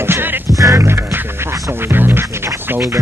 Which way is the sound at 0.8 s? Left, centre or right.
Right.